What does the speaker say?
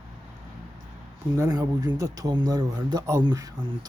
Bunların havucunda tohumları vardı. Almış hanım.